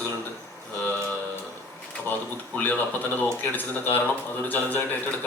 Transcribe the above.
ഉണ്ട്. അപ്പോൾ അത് പുള്ളി അത് അപ്പം തന്നെ ഓക്കെ അടിച്ചതിന്റെ കാരണം അതൊരു ചലഞ്ചായിട്ട് ഏറ്റെടുക്കാൻ.